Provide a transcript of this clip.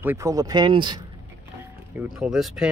We pull the pins. You would pull this pin.